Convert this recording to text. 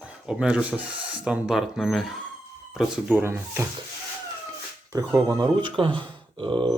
Обмежився стандартними процедурами. Так. Прихована ручка.